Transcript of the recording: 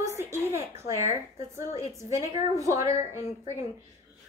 Supposed to eat it, Claire. That's little. It's vinegar, water, and friggin'